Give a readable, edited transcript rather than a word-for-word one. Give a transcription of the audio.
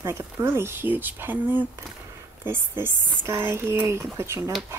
Like a really huge pen loop. This guy here, you can put your notepad.